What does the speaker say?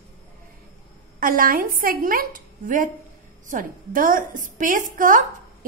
A line segment where, the space curve.